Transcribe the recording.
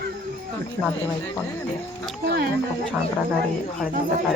नातेवाईक पण होते. खूप छान प्रकारे हळदीचा.